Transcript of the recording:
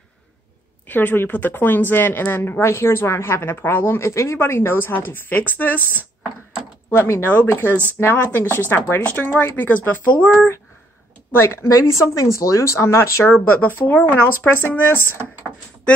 Here's where you put the coins in, and then right here's where I'm having a problem. If anybody knows how to fix this, let me know, because now I think it's just not registering right, because before, like, maybe something's loose, I'm not sure, but before when I was pressing this,